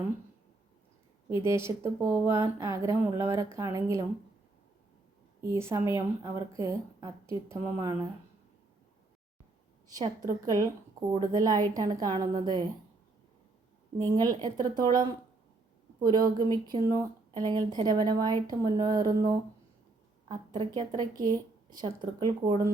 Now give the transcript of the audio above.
വിദേശത്ത് പോവാൻ ആഗ്രഹമുള്ളവർക്കാണെങ്കിലും ഈ സമയം അവർക്ക് അത്യുത്തമമാണ്. ശത്രുക്കൾ കൂടുതലായിട്ടാണ് കാണുന്നത്. നിങ്ങൾ എത്രത്തോളം പുരോഗമിക്കുന്നു അല്ലെങ്കിൽ ധനപരമായിട്ട് മുന്നേറുന്നു, അത്രയ്ക്ക് അത്രയ്ക്ക് ശത്രുക്കൾ കൂടുന്നു.